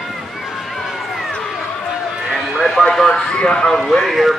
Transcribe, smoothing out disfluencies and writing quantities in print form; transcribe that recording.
And led by Garcia of Whittier.